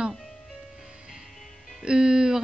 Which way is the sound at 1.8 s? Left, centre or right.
Right.